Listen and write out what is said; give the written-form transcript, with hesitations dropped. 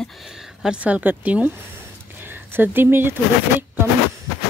हर साल करती हूँ। सर्दी में ये थोड़े से कम।